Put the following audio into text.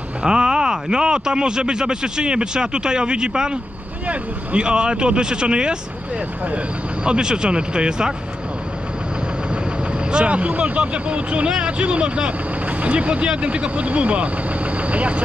A, no tam może być zabezpieczenie, by trzeba tutaj, o widzi pan? I, o, ale tu odbezpieczony jest? Odbezpieczony tutaj jest, tak? No, a tu masz dobrze połączone, a czemu można nie pod jednym, tylko pod dwoma?